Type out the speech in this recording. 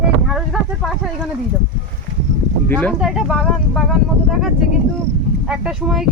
এই ঢ্যাঁড়স গাছের পাশে এখানে দিয়ে দাও। দিলে এখন তো এটা বাগান বাগান মতো দেখাচ্ছে, কিন্তু একটা সময়।